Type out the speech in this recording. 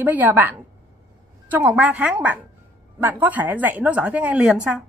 Bây giờ bạn trong vòng 3 tháng bạn bạn có thể dạy nó giỏi tiếng Anh liền sao?